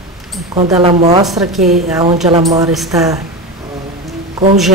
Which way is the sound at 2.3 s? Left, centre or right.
Centre.